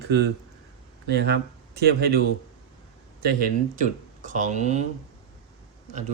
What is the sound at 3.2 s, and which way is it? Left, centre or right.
Speech, right.